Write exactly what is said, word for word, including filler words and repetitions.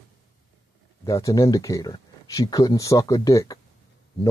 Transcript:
That's an indicator. She couldn't suck a dick. No.